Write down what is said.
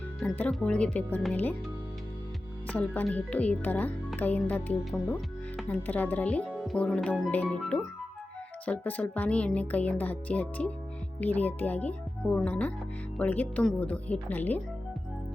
ನಂತರ ಹೋಳಿಗೆ ಪೇಪರ್ ಮೇಲೆ ಸ್ವಲ್ಪನೇ ಹಿಟ್ಟು ಈ ಥರ ಕೈಯಿಂದ ತೀಡ್ಕೊಂಡು ನಂತರ ಅದರಲ್ಲಿ ಹೂರಣದ ಉಂಡೆಯನ್ನಿಟ್ಟು ಸ್ವಲ್ಪ ಸ್ವಲ್ಪನೇ ಎಣ್ಣೆ ಕೈಯಿಂದ ಹಚ್ಚಿ ಹಚ್ಚಿ ಈ ರೀತಿಯಾಗಿ ಹೂರಣನ ಒಳಗೆ ತುಂಬುವುದು ಹಿಟ್ಟಿನಲ್ಲಿ.